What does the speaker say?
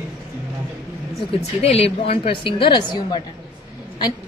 You could see the LED on pressing the resume button. And